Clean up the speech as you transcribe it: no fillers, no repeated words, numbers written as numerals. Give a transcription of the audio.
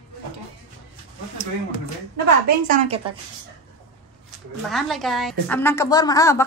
Ne'ebá, been sanan ketak. Bá han lai, guys. Ami na'an kabuar mak, bá.